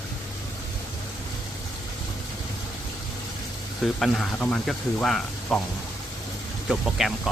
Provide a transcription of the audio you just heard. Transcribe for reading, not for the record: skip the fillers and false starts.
คือปัญหาของมันก็คือว่ากล่อง จบโปรแกรมกล่อง